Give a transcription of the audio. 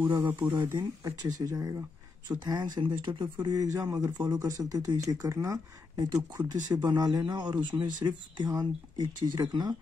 पूरा का पूरा दिन अच्छे से जाएगा। So thanks and best of luck for your exam. अगर फॉलो कर सकते हो तो इसे करना, नहीं तो खुद से बना लेना और उसमें सिर्फ ध्यान एक चीज़ रखना।